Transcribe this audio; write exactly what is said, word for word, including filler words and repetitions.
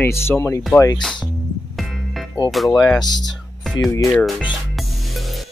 Made so many bikes over the last few years.